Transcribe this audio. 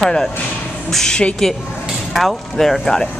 Try to shake it out. There, got it.